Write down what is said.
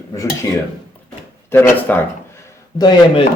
Wrzuciłem. Teraz tak. Dajemy.